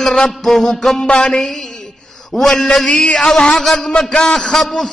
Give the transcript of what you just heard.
رب په حکم باندې. والذي او هغه ځمکه خبث.